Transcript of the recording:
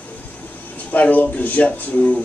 SpiderOak is yet to